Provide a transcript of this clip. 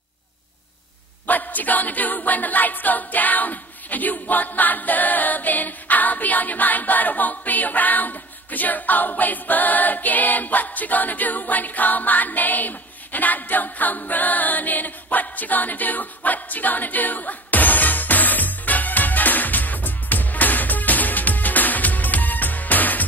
What you gonna do when the lights go down and you want my loving? I'll be on your mind, but I won't be around, 'cause you're always bugging. What you gonna do when you call my name and I don't come running? What you gonna do? What you gonna do?